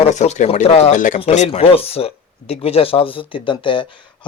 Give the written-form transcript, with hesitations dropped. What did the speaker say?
Subscribe ಮಾಡಿ ಮತ್ತು bell icon press Sunil ಮಾಡಿ. ಬೋಸ್ ದಿಗ್ವಿಜಯ ಸಾಧಿಸುತ್ತಿದ್ದಂತೆ.